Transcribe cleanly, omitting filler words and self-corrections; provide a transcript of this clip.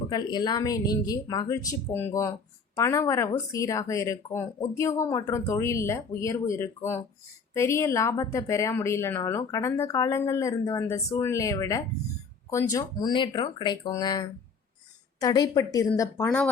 எல்லாமே நீங்கி மகிழ்ச்சி பொங்கும். பணவரவு சீராக இருக்கும். உத்தியோகம் மற்றும் தொழிலில் உயர்வு இருக்கும். பெரிய லாபத்தை பெற முடியலனாலும் கடந்த காலங்களில் இருந்து வந்த சூழ்நிலையை விட கொஞ்சம் முன்னேற்றம் கிடைக்குங்க. தடைப்பட்டிருந்த பண.